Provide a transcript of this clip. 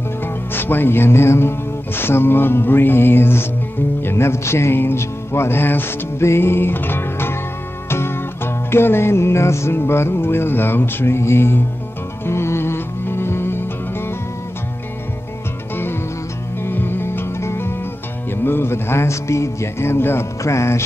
Swaying in a summer breeze. You never change what has to be. Girl ain't nothing but a willow tree. You move at high speed, you end up crashing.